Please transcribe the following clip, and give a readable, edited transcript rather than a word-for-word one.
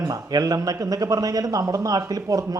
എള്ളെണ്ണ എന്നൊക്കെ പറഞ്ഞു കഴിഞ്ഞാൽ നമ്മുടെ നാട്ടിൽ പുറത്ത്.